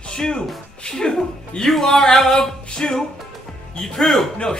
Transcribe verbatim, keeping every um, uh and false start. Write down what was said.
Shoe. Shoe. You are out of shoe. You poo. No.